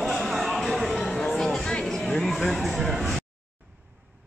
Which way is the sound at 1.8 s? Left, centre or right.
Centre.